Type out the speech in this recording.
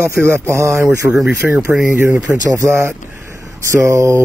Stuff they left behind, which we're going to be fingerprinting and getting the prints off that. So.